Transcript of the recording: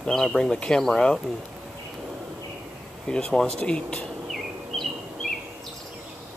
Now I bring the camera out and he just wants to eat.